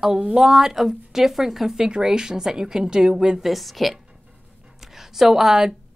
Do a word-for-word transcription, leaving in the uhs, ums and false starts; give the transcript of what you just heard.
A lot of different configurations that you can do with this kit. So uh,